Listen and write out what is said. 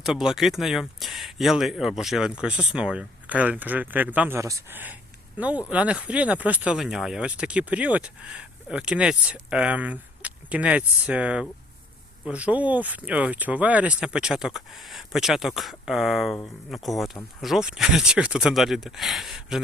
Блакитною о, боже, ялинкою, сосною. Яка ялинка, як дам зараз. Ну, вона не хворіє, вона просто линяє. Ось в такий період, кінець жовтня, цього вересня, початок, ну кого там, жовтня, чи хто там далі йде, вже.